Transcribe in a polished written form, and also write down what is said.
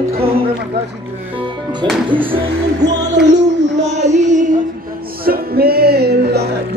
Kha. Kan thisen bual lunglai sak hmel a.